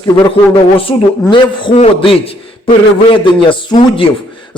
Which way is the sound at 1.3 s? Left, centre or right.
Centre.